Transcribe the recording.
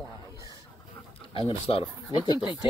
I'm going to start a look at the